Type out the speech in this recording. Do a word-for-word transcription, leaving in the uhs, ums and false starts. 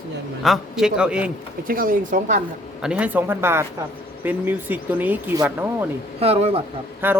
เอาเช็คเอาเอง ไปเช็คเอาเองสองพันครับ อันนี้ให้ สองพัน บาท ครับ เป็น music ตัวนี้กี่วัตต์เนาะนี่ ห้าร้อยวัตต์ครับ